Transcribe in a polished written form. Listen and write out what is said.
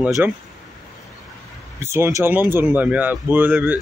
Alacağım. Bir sonuç almam zorundayım ya. Bu öyle bir